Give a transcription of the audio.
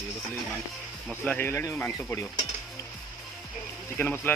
ଏବେ ଖାଲି ମସଲା ହେଇଗଲାଣି, ମାଂସ ପଡ଼ିବ, ଚିକେନ୍ ମସଲା।